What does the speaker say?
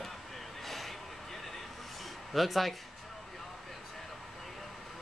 Looks like.